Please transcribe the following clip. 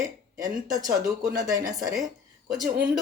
ఎంత చదువుకున్నదైనా సరే కొంచెం ఉండు.